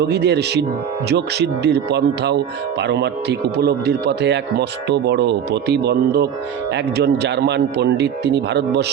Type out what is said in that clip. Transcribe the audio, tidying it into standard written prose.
যোগীদের যোগসিদ্ধির পন্থাও পারমার্থিক উপলব্ধির পথে এক মস্ত বড় প্রতিবন্ধক। একজন জার্মান পণ্ডিত, তিনি ভারতবর্ষ।